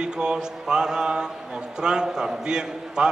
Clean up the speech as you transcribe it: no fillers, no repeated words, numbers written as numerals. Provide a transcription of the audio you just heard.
Para mostrar también.